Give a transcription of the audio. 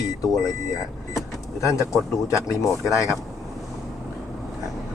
4 ตัวเลยทีเดียวฮะหรือท่านจะกดดูจากรีโมทก็ได้ครับ